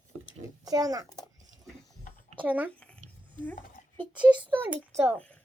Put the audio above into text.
지연아. 지연아? 응? 이 칫솔 있죠?